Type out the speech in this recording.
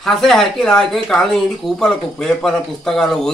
ಹಸೆ ಹಾಕಿ ಲಾಯ್ಕೆ ಕಾಲು ನೀಡಿ ಕೂಪಲಕು ಪೇಪರ ಪುಸ್ತಕ.